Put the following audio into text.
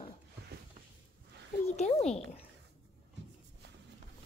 What are you doing?